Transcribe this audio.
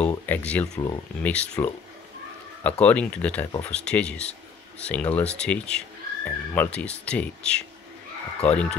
Axial flow, mixed flow. According to the type of stages, single stage and multi-stage. According to